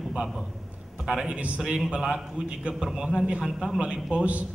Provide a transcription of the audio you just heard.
Ibu bapa. Perkara ini sering berlaku jika permohonan dihantar melalui pos.